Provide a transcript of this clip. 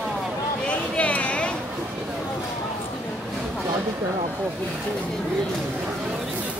왜 이래?